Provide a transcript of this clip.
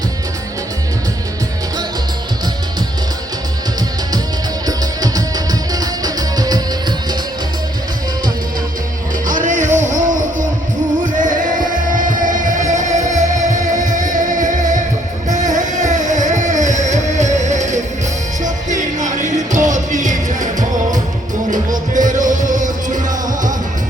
আরে ও বন্ধু রে, সতী নারীর পতি যেমন পর্বতের চূড়া।